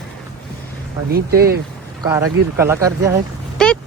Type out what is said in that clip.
आणि ते कारागीर कलाकार जे आहेत. ते.